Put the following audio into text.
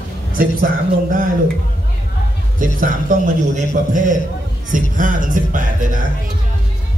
13 ลงได้ลูก 13 ต้องมาอยู่ในประเภท 15 ถึง 18 เลยนะ